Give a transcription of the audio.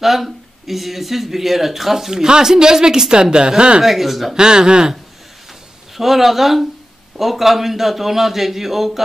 Dan izinsiz bir yere çıkartmıyor. Ha, şimdi Özbekistan'da. Ha. Özbekistan. Ha ha. Sonradan o komendant ona dedi, o.